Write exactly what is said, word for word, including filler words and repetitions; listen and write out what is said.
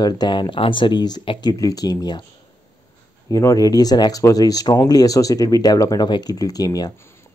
Then answer is acute leukemia. You know, radiation exposure is strongly associated with development of acute leukemia.